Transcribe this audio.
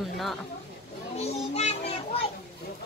ເນາະ.